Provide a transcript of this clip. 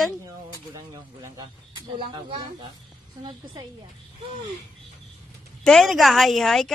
Gulang nyo, gulang ka. Gulang ko ka. Sunod ko sa iya. Te, nagahay-hay ka.